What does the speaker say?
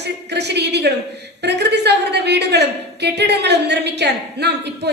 കൃഷിരീതികളും പ്രകൃതി സൗഹൃദ വീടുകളും കെട്ടിടങ്ങളും നിർമ്മിക്കാൻ നാം ഇപ്പോൾ.